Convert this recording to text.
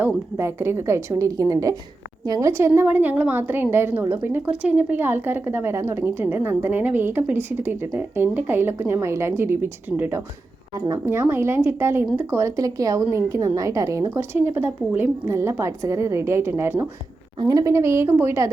ബേക്കറിയൊക്കെ കഴിച്ചുകൊണ്ടിരിക്കുന്നുണ്ട്. ഞങ്ങൾ ചെന്നപാടെ ഞങ്ങൾ മാത്രമേ ഉണ്ടായിരുന്നുള്ളൂ. പിന്നെ കുറച്ച് കഴിഞ്ഞപ്പോൾ ഈ ആൾക്കാരൊക്കെ ഇതാ വരാൻ തുടങ്ങിയിട്ടുണ്ട്. നന്ദനേനെ വേഗം പിടിച്ചിരുത്തിയിട്ടിട്ട് എന്റെ കയ്യിലൊക്കെ ഞാൻ മൈലാഞ്ചി ഇടിപ്പിച്ചിട്ടുണ്ട് കേട്ടോ. കാരണം ഞാൻ മൈലാഞ്ചി ഇട്ടാൽ എന്ത് കോലത്തിലൊക്കെ ആവും എന്ന് എനിക്ക് നന്നായിട്ട് അറിയായിരുന്നു. കുറച്ച് കഴിഞ്ഞപ്പോൾ ഇതാ പൂളയും നല്ല പാർട്സ് കറി റെഡി ആയിട്ടുണ്ടായിരുന്നു. അങ്ങനെ പിന്നെ വേഗം പോയിട്ട് അത്